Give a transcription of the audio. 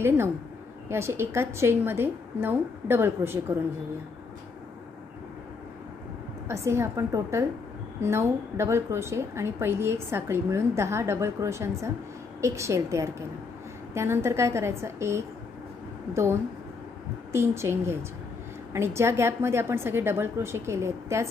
9 हे असे एकाच चेनमध्ये 9 double crochet करून घेऊया. असे हे आपण total 9 double crochet आणि पहिली एक साखळी मिळून 10 डबल क्रोशांचा एक शेल तयार केला. त्यानंतर काय करायचं, 1 2 3 चेन घ्यायचे आणि ज्या गॅपमध्ये आपण सगळे डबल क्रोशे केले आहेत त्याच.